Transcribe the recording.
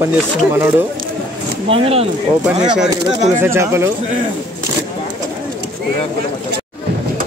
Open చేస్తుంది మనోడు. Open చేశాడు పులస చేపలు.